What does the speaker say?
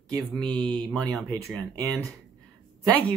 Give me money on Patreon. And thank you.